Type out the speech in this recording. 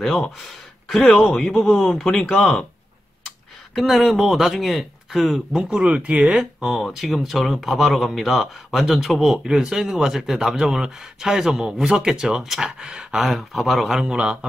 그래요. 이 부분 보니까 끝나는 뭐 나중에 그 문구를 뒤에 지금 저는 밥하러 갑니다. 완전 초보 이런 써 있는 거 봤을 때 남자분은 차에서 뭐 웃었겠죠. 자, 아유, 밥하러 가는구나.